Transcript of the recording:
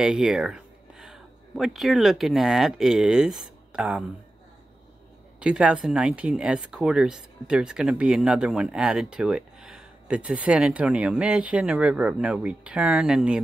Here. What you're looking at is 2019 S quarters. There's going to be another one added to it. It's the San Antonio Mission, the River of No Return, and the